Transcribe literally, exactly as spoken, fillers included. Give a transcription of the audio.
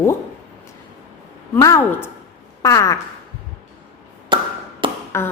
Mouth ปาก